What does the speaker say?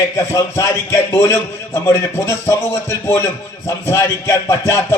സംസാരിക്കാൻ പോലും നമ്മുടെ ഒരു പൊതുസമൂഹത്തിൽ പോലും സംസാരിക്കാൻ പറ്റാത്ത.